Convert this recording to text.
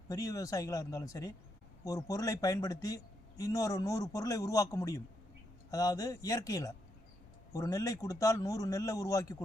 பெரிய விவசாயிகளாக இருந்தாலும் சரி, ஒரு பொருளை பயன்படுத்தி இன்னொரு 100 பொருளை உருவாக்க முடியும். அதாவது இயற்கையில் ஒரு நெல்லை கொடுத்தால் 100 நெல்லை உருவாக்கி.